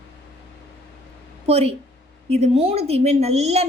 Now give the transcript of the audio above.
பொரி, இது மூணுத்தையுமே நல்லா